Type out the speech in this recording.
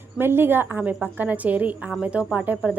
మెల్లిగా ఆమె పక్కన చేరి ఆమెతో పాటే.